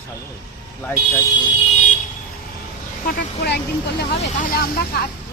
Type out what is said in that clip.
ছাড়বো, light tight করবো। হঠাৎ করে একদিন করলে হবে? তাহলে আমরা কাজ।